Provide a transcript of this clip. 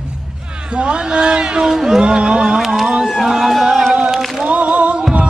Salatullah.